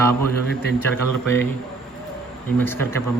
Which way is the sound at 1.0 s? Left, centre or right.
Right.